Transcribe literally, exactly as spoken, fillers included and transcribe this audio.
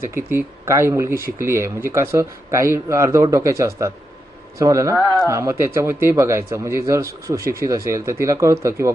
की ती काय मुलगी शिकली आहे, म्हणजे कसं काही अर्धवट डोक्याचे असतात, समजलं ना? हां, मग त्याच्यामुळे ते बघायचं. म्हणजे जर सुशिक्षित असेल तर तिला कळतं की बाबा.